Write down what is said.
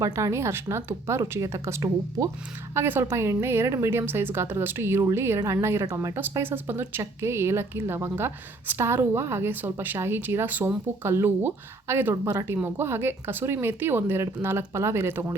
ಬಟಾಣಿ, ಅರಿಶಿನ, ತುಪ್ಪ, ರುಚಿಗೆ ತಕ್ಕಷ್ಟು ಉಪ್ಪು, ಹಾಗೆ ಸ್ವಲ್ಪ ಎಣ್ಣೆ, 2 ಮೀಡಿಯಮ್ ಸೈಜ್ ಗಾತ್ರದಷ್ಟು ಈರುಳ್ಳಿ, 2 ಹಣ್ಣಾಗಿರೋ ಟೊಮೆಟೊ, ಸ್ಪೈಸಸ್ ಬಂದು ಚಕ್ಕೆ, ಏಲಕ್ಕಿ, ಲವಂಗ, ಸ್ಟಾರ್ ಹೂವು, ಹಾಗೆ ಸ್ವಲ್ಪ ಶಾಹಿ ಜೀರಾ, ಸೋಂಪು, ಕಲ್ಲು ಹೂವು, ಹಾಗೆ ದೊಡ್ಡ ಮರಾಠಿ ಮೊಗ್ಗು, ಹಾಗೆ ಕಸೂರಿ ಮೇಥಿ, ಒಂದೆರಡು ನಾಲ್ಕು ಪಲಾವ್ ಎಲೆ ತೊಗೊಂಡಿದ್ದೀನಿ.